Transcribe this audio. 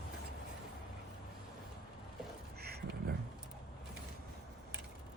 Şöyle.